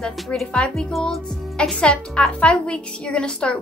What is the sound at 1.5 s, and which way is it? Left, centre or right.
Speech, centre.